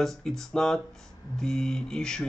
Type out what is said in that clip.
It's not the issue.